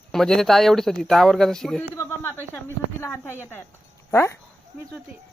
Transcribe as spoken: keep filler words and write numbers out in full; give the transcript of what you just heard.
म्हणजे ते ता एवढीच होती, त्या वर्गात अशी. मोठी होती बाबा मापेक्षा, मीच होती लहान त्या येत आहेत. हा. मीच होती.